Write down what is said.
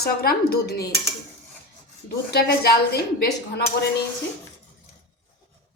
500 গ্রাম দুধ নিয়েছি। দুধটাকে জাল দিয়ে বেশ ঘন করে নিয়েছি।